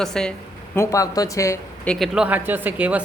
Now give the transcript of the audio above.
છે, હું પાવતો છે, એ કેટલો સાચો છે, કેવો.